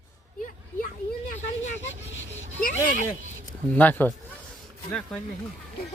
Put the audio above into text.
નાખો.